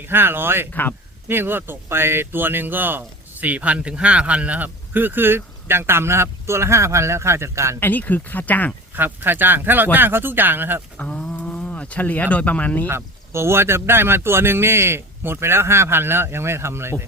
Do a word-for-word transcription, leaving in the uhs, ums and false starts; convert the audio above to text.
อีกห้าร้อย ครับ นี่ก็ตกไปตัวหนึ่งก็สี่พันถึงห้าพันแล้วครับ คือคืออย่างต่ำนะครับ ตัวละห้าพันแล้วค่าจัดการ อันนี้คือค่าจ้าง ครับค่าจ้าง ถ้าเราจ้างเขาทุกอย่างนะครับ อ๋อ เฉลี่ยโดยประมาณนี้ ครับกว่าวัวจะได้มาตัวหนึ่งนี่หมดไปแล้วห้าพันแล้วยังไม่ทำอะไรเลย